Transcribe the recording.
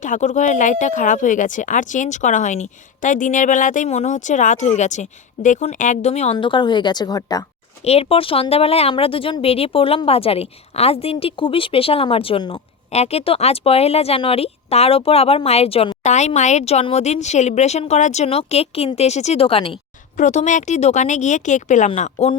ঠাকুর ঘরের লাইটটা খারাপ হয়ে গেছে, আর চেঞ্জ করা হয়নি, তাই দিনের বেলাতেই মনে হচ্ছে রাত হয়ে গেছে। দেখুন একদমই অন্ধকার হয়ে গেছে ঘরটা। এরপর সন্ধ্যাবেলায় আমরা দুজন বেরিয়ে পড়লাম বাজারে। আজ দিনটি খুবই স্পেশাল আমার জন্য। একে তো আজ 1 জানুয়ারি, তার ওপর আবার মায়ের জন্ম, তাই মায়ের জন্মদিন সেলিব্রেশন করার জন্য কেক কিনতে এসেছি দোকানে। প্রথমে একটি দোকানে গিয়ে কেক পেলাম না, অন্য।